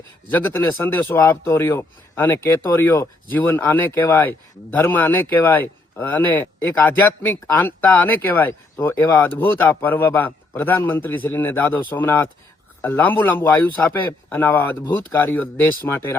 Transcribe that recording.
જગતને સંદેશો આપતો રહ્યો અને કહેતો રહ્યો, જીવન આને કહેવાય, ધર્મ આને કહેવાય અને એક આધ્યાત્મિક આનતા આને કહેવાય. તો એવા અદ્ભુત આ પર્વમાં પ્રધાનમંત્રી શ્રીને દાદો સોમનાથ લાંબુ લાંબુ આયુષ આપે અને આવા અદ્ભુત કાર્યો દેશ માટે.